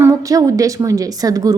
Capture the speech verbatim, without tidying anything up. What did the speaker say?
मुख्य उद्देश म्हणजे सद्गुरू.